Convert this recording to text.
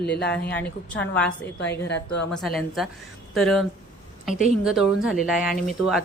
फुललेला आहे आणि खूप छान वास येतो आहे घरात मसाल्यांचा. तर इथे हिंग तळून झालेला आहे आणि मी तो.